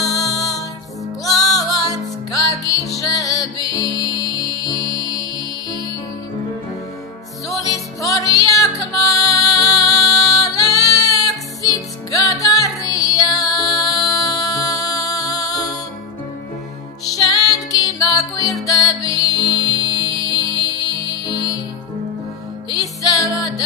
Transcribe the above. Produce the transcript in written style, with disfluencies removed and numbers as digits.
კვლავაც გაგიჟები. სულის ფორი აქ ლექსიც გადარია, შენ კი მაკვირდები ისევ.